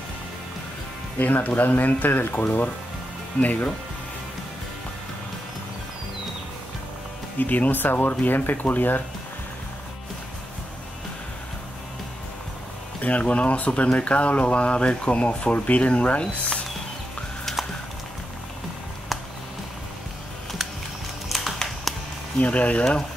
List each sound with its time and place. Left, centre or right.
1.1 s speech: left
7.3 s speech: left
13.0 s speech: left
17.5 s a sound: centre
21.3 s a sound: centre
22.4 s speech: left